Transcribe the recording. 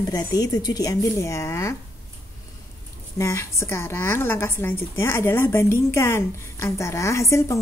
Berarti 7 diambil ya. Nah, sekarang langkah selanjutnya adalah bandingkan antara hasil